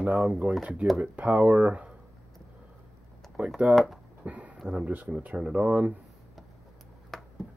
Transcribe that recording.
Now I'm going to give it power like that, and I'm just going to turn it on.